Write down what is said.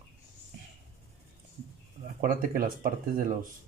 Acuérdate que las partes de los